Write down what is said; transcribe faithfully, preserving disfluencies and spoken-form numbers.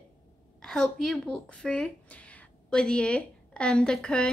Help you walk through with you um, the current.